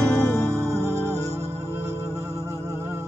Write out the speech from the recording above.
(no speech)